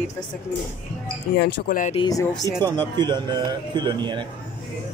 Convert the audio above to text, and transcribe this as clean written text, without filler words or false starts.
Itt veszek, mint ilyen csokoládé ízű óvszert. Itt vannak külön ilyenek.